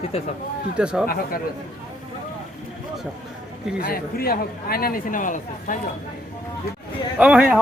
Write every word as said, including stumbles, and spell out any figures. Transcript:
তিতা চাওক। তিতা চাওক। আহক আৰু। চাওক, ত্ৰিছ হাজাৰ। ঘূৰি আহক, আইনা নিচিনা মাল আছে, চাই যাওক। অঁ, মাহী।